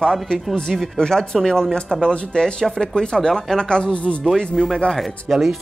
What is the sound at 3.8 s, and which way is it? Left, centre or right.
Speech, left.